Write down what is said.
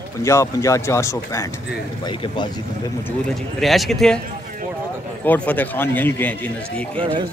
50 50 465। जी। भाई के पास जी दुम्बे मौजूद है जी। रिहाइश कितने है? कोट फतेह खान, यहीं के हैं जी, नज़दीक हैं जी।